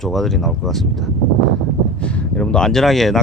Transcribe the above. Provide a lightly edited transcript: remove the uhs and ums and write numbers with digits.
조과들이 나올 것 같습니다. 여러분도 안전하게.